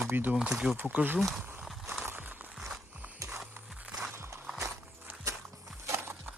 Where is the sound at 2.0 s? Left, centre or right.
Right.